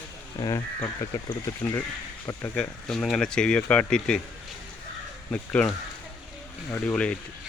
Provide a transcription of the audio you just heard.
പട്ടൊക്കെ ഇട്ട് കൊടുത്തിട്ടുണ്ട്. പട്ടൊക്കെ തിന്നിങ്ങനെ ചെവിയൊക്കെ ആട്ടിയിട്ട് നിൽക്കുകയാണ് അടിപൊളിയായിട്ട്.